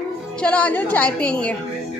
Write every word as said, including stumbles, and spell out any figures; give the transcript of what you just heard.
चलो आ जाओ, चाय पियेंगे।